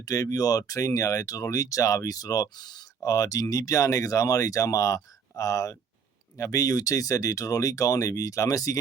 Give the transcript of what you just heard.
တွဲပြီးတော့ train နေရလဲတော်တော်လေးကြာပြီဆိုတော့ဒီနည်းပြနဲ့ကစားသမားတွေကြားမှာအပေးအယူချိတ်ဆက်တွေတော်တော်လေးကောင်းနေပြီ။လာမယ့်စီ။